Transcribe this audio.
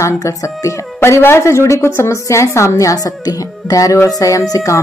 कर सकती है। परिवार से जुड़ी कुछ समस्याएं सामने आ सकती हैं। धैर्य और संयम से काम।